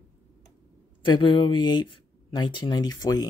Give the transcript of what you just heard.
February 8th, 1993.